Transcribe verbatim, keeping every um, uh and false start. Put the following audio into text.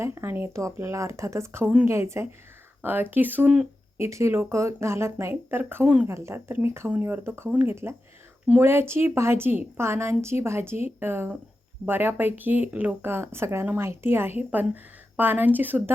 आणि तो आपल्याला अर्थातच खाऊन घ्यायचा आहे. किसून इथली लोकं घालत नाहीत, तर खाऊन घालतात, तर मी खवणीवर तो खाऊन घेतला. मुळ्याची भाजी, पानांची भाजी बऱ्यापैकी लोका सगळ्यांना माहिती आहे, पण पानांचीसुद्धा.